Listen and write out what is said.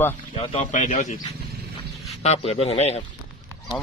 เดี๋ยวต่อไปเดี๋ยวสิ ถ้าเปิดเบื้องข้างในครับ